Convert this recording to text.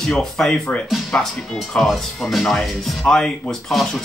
Your favourite basketball cards from the 90s? I was partial